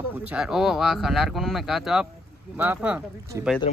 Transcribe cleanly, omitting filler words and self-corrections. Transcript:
Puchar, oh, va a jalar con un mecate, va, pa. Sí, pa, ahí.